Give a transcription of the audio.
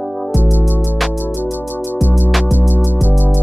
(no speech)